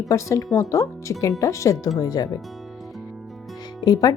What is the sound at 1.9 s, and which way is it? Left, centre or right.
Speech, left.